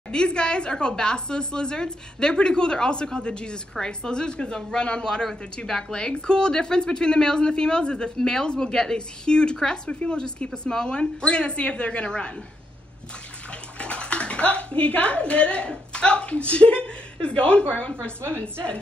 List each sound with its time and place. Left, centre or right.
0.1 s speech: left
13.5 s speech: left